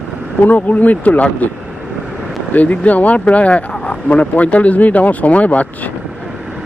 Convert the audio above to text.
15-20 minute তো লাগবে। তো এদিক দিয়ে আমার প্রায় মানে 45 মিনিট আমার সময় বাঁচছে।